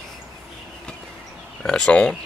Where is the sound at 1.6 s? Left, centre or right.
Centre.